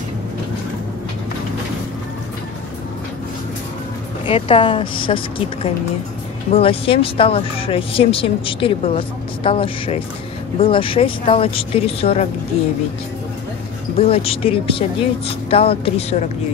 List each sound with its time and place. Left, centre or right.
4.3 s speech: centre
13.9 s speech: left